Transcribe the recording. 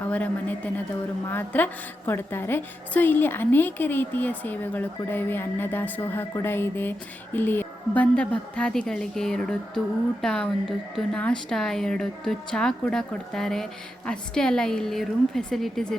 ಅವರ ಮನೆತನದವರು ಮಾತ್ರ ಕೊಡ್ತಾರೆ. ಸೊ ಇಲ್ಲಿ ಅನೇಕ ರೀತಿಯ ಸೇವೆಗಳು ಕೂಡ ಇವೆ. ಅನ್ನದಾಸೋಹ ಕೂಡ ಇದೆ. ಇಲ್ಲಿ ಬಂದ ಭಕ್ತಾದಿಗಳಿಗೆ ಎರಡೊತ್ತು ಊಟ, ಒಂದೊತ್ತು ನಾಷ್ಟ, ಎರಡೊತ್ತು ಚಹಾ ಕೂಡ ಕೊಡ್ತಾರೆ. ಅಷ್ಟೇ ಅಲ್ಲ, ಇಲ್ಲಿ ರೂಮ್ ಫೆಸಿಲಿಟೀಸ್.